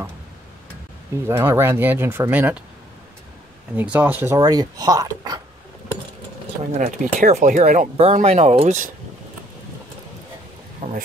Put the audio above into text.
Geez, I only ran the engine for a minute, and the exhaust is already hot. So I'm going to have to be careful here I don't burn my nose or my